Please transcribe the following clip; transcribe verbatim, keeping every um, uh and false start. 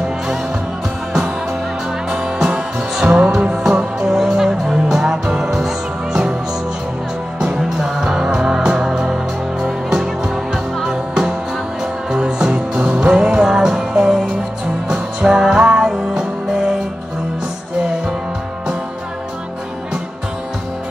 You told me forever, I guess you just changed your mind. Was it the way I behaved to try and make you stay?